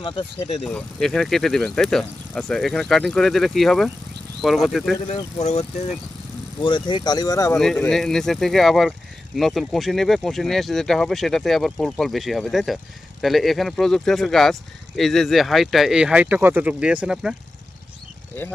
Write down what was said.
মাথা ছেটে দেবো। এখানে কেটে দিবেন, তাই তো? আচ্ছা, এখানে কাটিং করে দিলে কি হবে পরবর্তীতে? করে দিলে পরবর্তীতে পরে থেকে কালিবাড়া আবার উঠবে। নিচে থেকে আবার নতুন কুশি নেবে, কুশি নিয়ে এসে যেটা হবে সেটাতে আবার ফুল ফল বেশি হবে, তাই তো? তাহলে এখানে প্রযুক্তি আছে গাছ, এই যে যে হাইটটা, এই হাইটটা কতটুকু দিয়েছেন আপনার? এই।